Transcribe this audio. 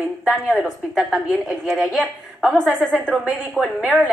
Momentánea del hospital también el día de ayer. Vamos a ese centro médico en Maryland.